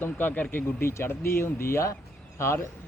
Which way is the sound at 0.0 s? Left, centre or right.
Left.